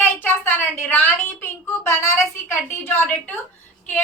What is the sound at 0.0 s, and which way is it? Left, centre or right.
A woman's voice, left.